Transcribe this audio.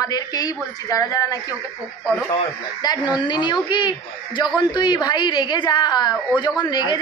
তোমাদেরকেই বলছি, যারা যারা নাকি ওকে পোক করো, দ্যাট নন্দিনীও কি যখন তুই ভাই রেগে যা, ও যখন রেগে।